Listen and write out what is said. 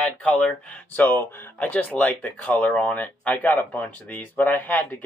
Color. So I just like the color on it. I got a bunch of these, but I had to get